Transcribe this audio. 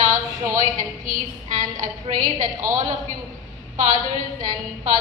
Love, joy, and peace. And I pray that all of you fathers and